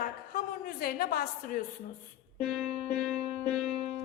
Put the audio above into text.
Hamurun üzerine bastırıyorsunuz.